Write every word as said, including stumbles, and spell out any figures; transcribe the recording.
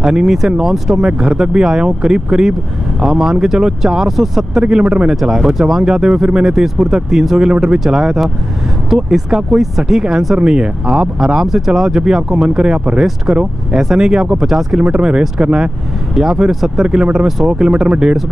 अनिनी से non stop मैं घर तक भी आया हूँ। करीब करीब मान के चलो चार सौ सत्तर किलोमीटर मैंने चलाया और चवांग जाते हुए फिर मैंने तेजपुर तक तीन सौ किलोमीटर भी चलाया था। तो इसका कोई सटीक आंसर नहीं है, आप आराम से चलाओ, जब भी आपको मन करे आप रेस्ट करो। ऐसा नहीं कि आपको पचास किलोमीटर में रेस्ट करना है या फिर सत्तर किलोमीटर में, सौ किलोमीटर में, डेढ़ सौ।